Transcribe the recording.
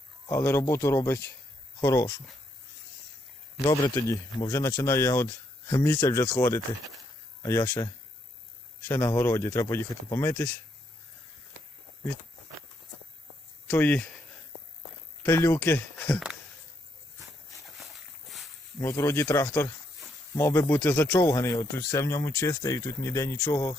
Але роботу робить хорошу. Добре тоді, бо вже починає от місяць вже сходити. А я ще на городі. Треба поїхати помитись від тої пилюки. От вроді трактор мав би бути зачовганий, от тут все в ньому чисте і тут ніде нічого.